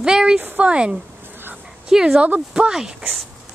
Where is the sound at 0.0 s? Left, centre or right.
Centre.